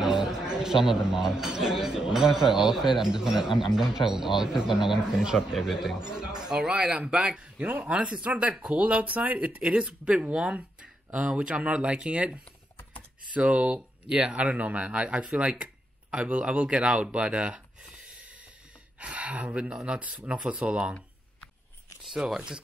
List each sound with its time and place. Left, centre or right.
0.0 s speech: centre; by 8.3 s right
8.3 s speech: right
15.3 s a sound: right
16.3 s speech: right
18.9 s speech: right
19.7 s speech: right
22.3 s speech: centre